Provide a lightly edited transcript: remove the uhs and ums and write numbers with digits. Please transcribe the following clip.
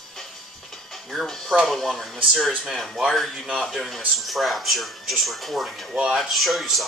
You're probably wondering, Mysterious Man, why are you not doing this in Fraps? You're just recording it. Well, I have to show you something.